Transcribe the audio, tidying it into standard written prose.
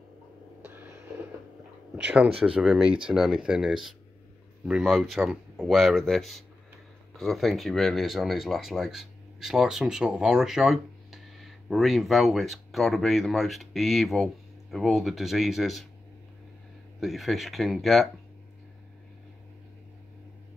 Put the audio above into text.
The chances of him eating anything is remote. I'm aware of this, because I think he really is on his last legs. It's like some sort of horror show. Marine velvet's got to be the most evil of all the diseases that your fish can get.